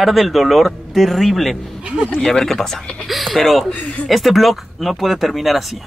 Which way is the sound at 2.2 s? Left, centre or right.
Centre.